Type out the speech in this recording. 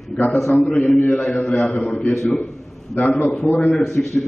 గత సంవత్సరం 8,553 కేసులు, దాంట్లో 463.